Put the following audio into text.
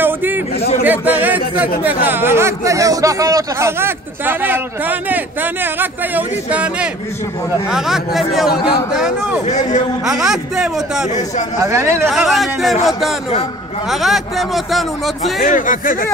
יהודים, תתרץ את עצמך, הרגת יהודים, הרגת, תענה, תענה, תענה, הרגת יהודים, תענה. הרגתם יהודים, תענו. הרגתם אותנו. הרגתם אותנו. הרגתם אותנו, נוצרים.